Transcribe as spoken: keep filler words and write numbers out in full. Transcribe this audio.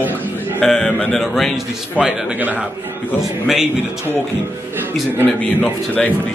Um, and then arrange this fight that they're gonna have, because maybe the talking isn't gonna be enough today for these.